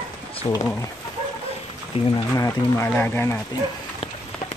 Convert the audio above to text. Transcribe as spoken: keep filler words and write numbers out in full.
So, tingnan lang natin yung mga alaga natin.